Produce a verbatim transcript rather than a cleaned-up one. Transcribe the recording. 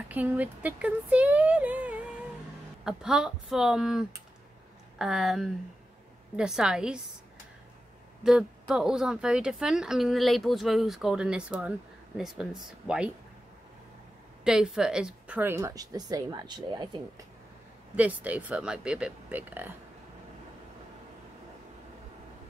Working with the concealer. Apart from um, the size, the bottles aren't very different. I mean, the label's rose gold in this one, and this one's white. Doe foot is pretty much the same, actually. I think this doe foot might be a bit bigger.